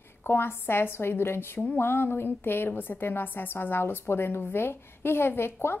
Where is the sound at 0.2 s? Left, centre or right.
Left.